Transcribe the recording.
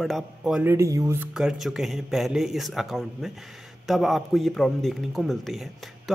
आप already use कर चुके हैं पहले इस अकाउंट में, तब आपको ये प्रॉब्लम देखने को मिलती है। तो।